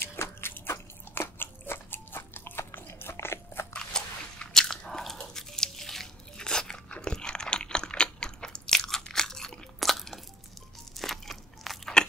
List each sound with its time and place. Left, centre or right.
0.0 s biting: left
3.7 s biting: centre
11.0 s crunch: centre